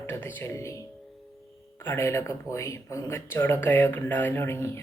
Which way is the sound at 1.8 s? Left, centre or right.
Left.